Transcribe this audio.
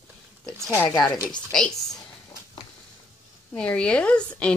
The tag out of his face. There he is. And